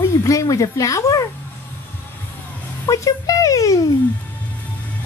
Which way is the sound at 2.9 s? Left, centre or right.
Left.